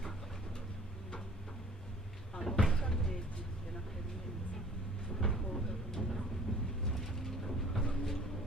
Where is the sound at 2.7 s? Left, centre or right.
Centre.